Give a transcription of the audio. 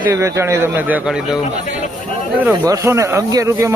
વેચાણી તમને દેખાડી દઉં મિત્રો, 211 રૂપિયામાં.